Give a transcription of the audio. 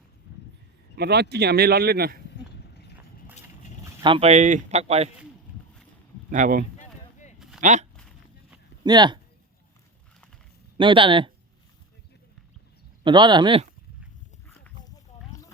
มันร้อนจริงอ่ะไม่ร้อนเล่นนะ ทำไปพักไป นะครับผม ฮะ นี่นะ นี่ตาไหน มันร้อนอ่ะนี่